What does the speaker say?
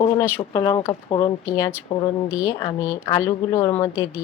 ফোড়ন আর শুকনো লঙ্কা ফোড়ন, পেঁয়াজ ফোড়ন দিয়ে আমি আলুগুলো ওর মধ্যে দিয়ে।